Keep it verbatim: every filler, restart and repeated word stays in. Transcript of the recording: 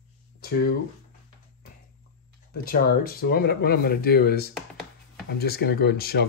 to the charge. So I'm gonna, what I'm gonna do is I'm just gonna go ahead and shove